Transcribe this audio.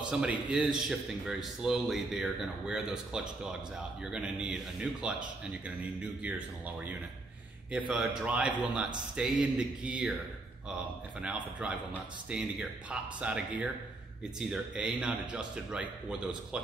If somebody is shifting very slowly, they are going to wear those clutch dogs out. You're going to need a new clutch and you're going to need new gears in the lower unit. If a drive will not stay into gear, if an Alpha drive will not stay into gear, pops out of gear, it's either A, not adjusted right, or those clutch